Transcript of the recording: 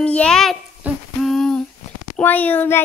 Yet. Why you like?